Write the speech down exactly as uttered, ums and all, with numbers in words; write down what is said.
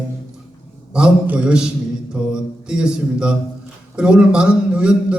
마음도 열심히 더 뛰겠습니다. 그리고 오늘 많은 의원들.